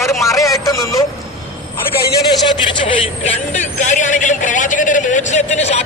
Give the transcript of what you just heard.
ഒരു മറയായിട്ട് നിന്നു. അത് കഴിഞ്ഞതിന് ശേഷം തിരിച്ചുപോയി. രണ്ട് കാര്യമാണെങ്കിലും പ്രവാചകന്റെ ഒരു മോചനത്തിന്.